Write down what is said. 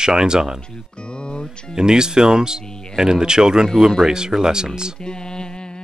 Shines on in these films and in the children who embrace her lessons.